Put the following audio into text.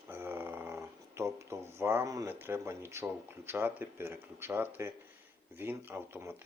Тобто вам не треба нічого включати, переключати, він автоматично.